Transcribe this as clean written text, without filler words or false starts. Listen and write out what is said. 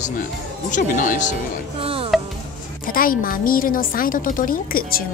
Isn't it? I'm sure it'll be nice. It'll be like ただいまミールのサイドとドリンク注。